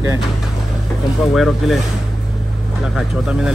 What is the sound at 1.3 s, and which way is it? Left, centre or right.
Speech, centre.